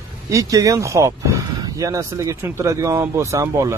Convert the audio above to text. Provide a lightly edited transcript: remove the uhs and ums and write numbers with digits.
И keyin hop, yana sizlarga tushuntiradigan bo'lsam, bolalar.